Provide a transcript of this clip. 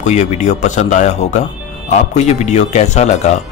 आपको ये वीडियो पसंद आया होगा। आपको ये वीडियो कैसा लगा?